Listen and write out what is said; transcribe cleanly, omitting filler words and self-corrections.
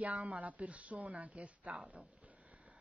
Chiama la persona che è stato.